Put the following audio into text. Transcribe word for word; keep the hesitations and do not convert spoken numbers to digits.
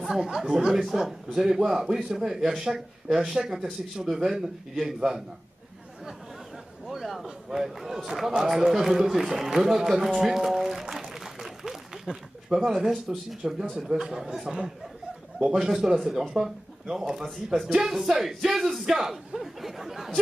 Enfants, des adolescents, vous allez voir, oui, c'est vrai. Et à chaque, et à chaque intersection de veine, il y a une vanne. Oh là. Ouais. Oh, c'est pas mal, ça. Tiens, je vais noter ça. Je note ça tout de suite. Je peux avoir la veste aussi? J'aime bien cette veste, là. Elle est sympa. Bon, moi je reste là, ça te dérange pas? Non, enfin si, parce que... Jesus saves! Jesus is God!